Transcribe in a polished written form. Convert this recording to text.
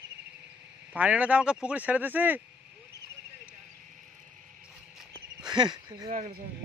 পানিটা তো আমাকে পুকুরে ছেড়ে দিছি।